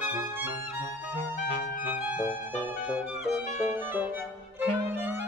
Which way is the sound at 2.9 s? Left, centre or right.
Centre.